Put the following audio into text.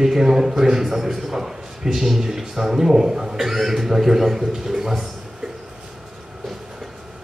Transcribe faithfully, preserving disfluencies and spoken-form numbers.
系のトレンディさんですとかピーシーにじゅういちさんにもあの取り上げていただけるようになってきております。